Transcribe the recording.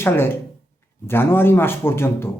সালের জানুয়ারি মাস পর্যন্ত।